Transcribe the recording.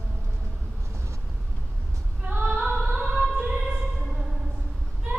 From a distance.